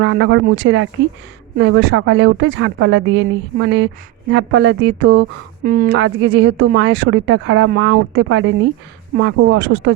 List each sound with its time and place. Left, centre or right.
0.0 s speech: right
6.0 s speech: right